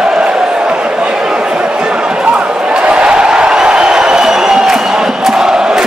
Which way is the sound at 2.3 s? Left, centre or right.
Right.